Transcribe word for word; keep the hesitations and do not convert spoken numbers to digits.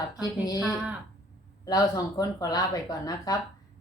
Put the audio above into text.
คลิปนี้ เราสองคนขอลาไปก่อนนะครับ